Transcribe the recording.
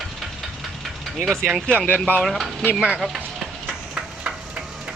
นี่ก็เสียงเครื่องเดินเบานะครับ นิ่มมากครับ